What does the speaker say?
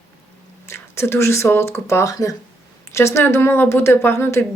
Це дуже солодко пахне. Чесно, я думала, буде пахнути.